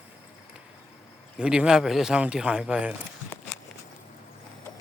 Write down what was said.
Yudi me pe le sa ti hai pa.